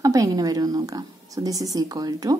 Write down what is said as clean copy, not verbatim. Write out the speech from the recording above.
അപ്പോൾ എങ്ങനെ വരുമെന്ന് നോക്കാം. So this is equal to